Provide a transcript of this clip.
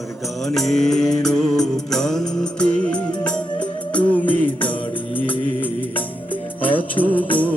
গানের প্রান্তে তুমি দাঁড়িয়ে আছো গো।